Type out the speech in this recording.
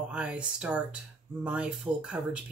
I start my full coverage.